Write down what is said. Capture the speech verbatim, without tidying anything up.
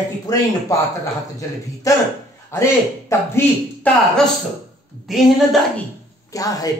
कि पुरैन पात रहत जल भीतर, अरे तब भी तारस देह न दागी। क्या है?